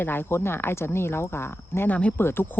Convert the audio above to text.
หลายๆคนน่ะ อ้ายจอนนี่ลาวก็แนะนำให้เปิดทุกค